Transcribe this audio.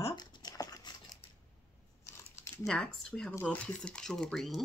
Next, we have a little piece of jewelry.